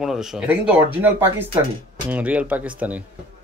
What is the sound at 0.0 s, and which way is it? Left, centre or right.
Speech, centre.